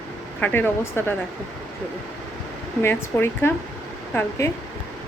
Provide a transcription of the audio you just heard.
খাটের অবস্থাটা দেখো। ম্যাথস পরীক্ষা কালকে।